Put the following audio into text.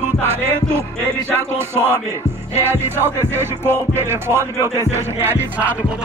Do talento, ele já consome. Realizar o desejo com o telefone, meu desejo realizado quando